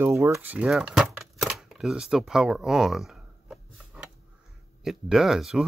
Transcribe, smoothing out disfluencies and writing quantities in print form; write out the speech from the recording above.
Still works? Yeah. Does it still power on? It does.